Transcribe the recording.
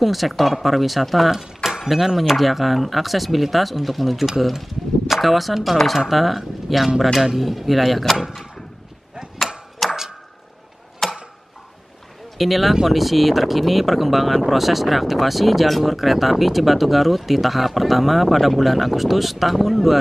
Sektor pariwisata dengan menyediakan aksesibilitas untuk menuju ke kawasan pariwisata yang berada di wilayah Garut. Inilah kondisi terkini perkembangan proses reaktivasi jalur kereta api Cibatu Garut di tahap pertama pada bulan Agustus tahun